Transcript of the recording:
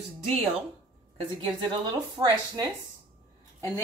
Dill, because it gives it a little freshness. And